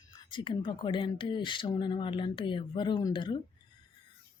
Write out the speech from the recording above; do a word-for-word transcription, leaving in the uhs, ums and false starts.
Chicken pakodi అంటే ఇష్టం ఉండని వాళ్ళంటూ ఎవ్వరూ ఉండరు.